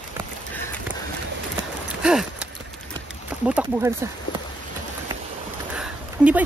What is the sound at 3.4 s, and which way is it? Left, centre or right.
Speech, centre.